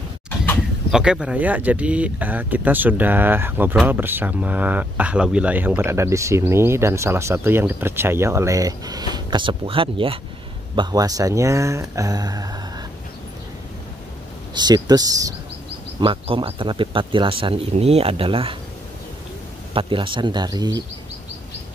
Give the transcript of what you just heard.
Oke Baraya, jadi kita sudah ngobrol bersama ahla wilayah yang berada di sini dan salah satu yang dipercaya oleh kasepuhan ya, bahwasanya situs makom atanapi patilasan ini adalah patilasan dari.